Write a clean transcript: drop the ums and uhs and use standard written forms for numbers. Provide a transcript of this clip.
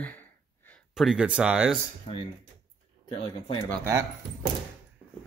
Pretty good size. I mean, can't really complain about that.